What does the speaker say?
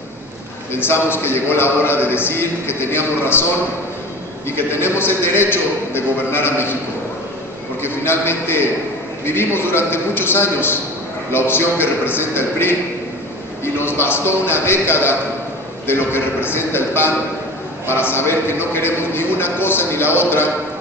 Pensamos que llegó la hora de decir que teníamos razón y que tenemos el derecho de gobernar a México, porque finalmente vivimos durante muchos años la opción que representa el PRI y nos bastó una década de lo que representa el PAN para saber que no queremos ni una cosa ni la otra.